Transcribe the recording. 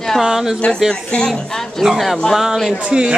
Problems with their feet. We have volunteers.